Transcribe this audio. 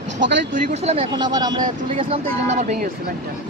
সকালে তৈরি করছিলাম, এখন আবার আমরা চলে গেছিলাম, তো এই জন্য আবার ভেঙে গেছে লাইনটা।